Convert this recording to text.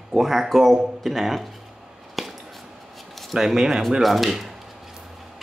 Của Hakko chính hãng. Đây miếng này không biết làm gì.